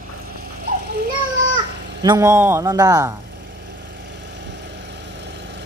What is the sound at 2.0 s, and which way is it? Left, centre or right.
A man's voice, centre.